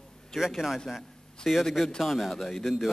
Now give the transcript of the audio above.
Do you recognise that? So you had a good time out there. You didn't do